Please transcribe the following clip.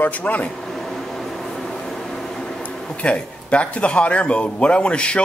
Starts running. Okay, back to the hot air mode. What I want to show